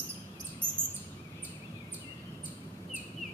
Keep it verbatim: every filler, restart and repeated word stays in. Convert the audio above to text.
(no speech)